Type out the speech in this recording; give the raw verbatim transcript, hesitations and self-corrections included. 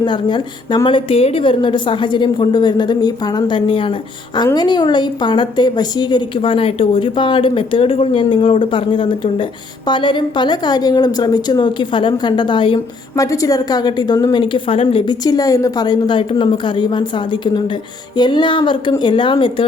എന്നറിഞ്ഞാൽ നമ്മളെ തേടി വരുന്നൊരു സാഹചര്യം കൊണ്ടുവരുന്നതും ഈ പണം തന്നെയാണ്. അങ്ങനെയുള്ള ഈ പണത്തെ വശീകരിക്കുവാനായിട്ട് ഒരുപാട് മെത്തേഡുകൾ ഞാൻ നിങ്ങളോട് പറഞ്ഞു തന്നിട്ടുണ്ട്. പലരും പല കാര്യങ്ങളും ശ്രമിച്ചു നോക്കി ഫലം കണ്ടതായും മറ്റു ചിലർക്കാകട്ടെ ഇതൊന്നും എനിക്ക് ഫലം ലഭിച്ചില്ല എന്ന് പറയുന്നതായിട്ടും നമുക്കറിയുവാൻ സാധിക്കുന്നുണ്ട്. എല്ലാവർക്കും എല്ലാ മെത്തേഡ്.